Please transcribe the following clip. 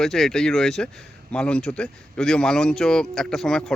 রয়েছে, এটাই রয়েছে মালঞ্চতে। যদিও মালঞ্চ একটা সময়।